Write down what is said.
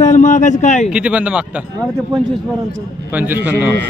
मागायचं काय? किती पर्यंत मागता? मागते 25 पर्यंत. 25 पर्यंत.